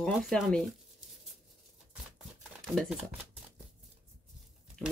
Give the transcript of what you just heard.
Renfermé. Bah c'est ça.